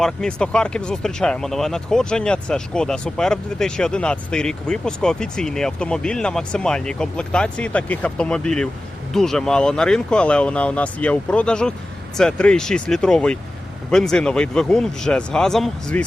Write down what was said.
Парк місто Харків. Зустрічаємо нове надходження. Це Шкода Суперб, 2011 рік випуску. Офіційний автомобіль на максимальній комплектації. Таких автомобілів дуже мало на ринку, але вона у нас є у продажу. Це 3,6 літровий бензиновий двигун вже з газом. Звісно.